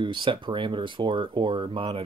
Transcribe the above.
set parameters for or monitor.